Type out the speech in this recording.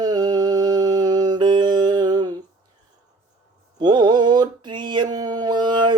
போற்றியன்.